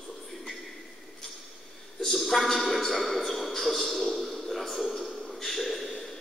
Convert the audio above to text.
For the future. There's some practical examples on trust law that I thought I'd share.